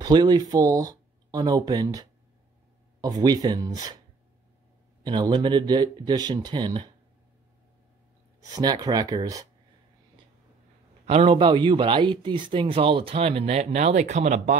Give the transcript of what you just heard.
Completely full, unopened, of Wheathens in a limited edition tin. Snack crackers. I don't know about you, but I eat these things all the time, and now they come in a box.